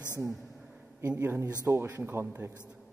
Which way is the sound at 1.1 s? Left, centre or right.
Right.